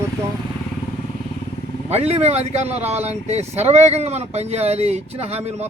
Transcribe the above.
ప్రభుత్వం మళ్ళీ మేము అధికారంలో రావాలంటే శరవేగంగా మనం పనిచేయాలి. ఇచ్చిన హామీలు మొత్తం.